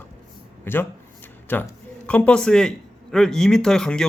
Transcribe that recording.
그죠? 자, 컴퍼스를 2m 간격.